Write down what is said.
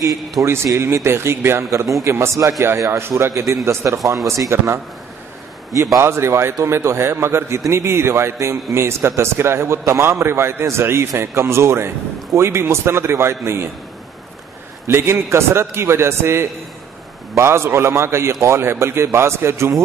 की थोड़ी सी इल्मी तहकीक बयान कर दूं कि मसला क्या है आशूरा के दिन दस्तरख्वान वसी करना। ये बाज़ रिवायतों में तो है, मगर जितनी भी रिवायतें में इसका तज़किरा है वो तमाम रिवायतें ज़ईफ़ हैं, कमज़ोर हैं, कोई भी मुस्तनद रिवायत नहीं है। लेकिन कसरत की वजह से बाज़ उलमा का ये कौल है, बल्कि बाज़ क्या जमहूर।